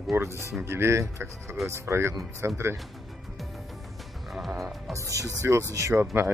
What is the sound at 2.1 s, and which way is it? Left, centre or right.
Speech, right.